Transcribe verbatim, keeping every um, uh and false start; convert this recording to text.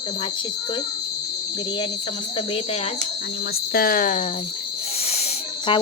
तर भात शिजतोय. बिर्याणीचा मस्त बेत आहे आज आणि मस्त काय.